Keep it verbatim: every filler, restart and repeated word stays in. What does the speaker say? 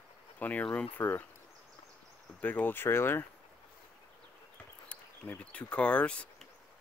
Plenty of room for a big old trailer. Maybe two cars.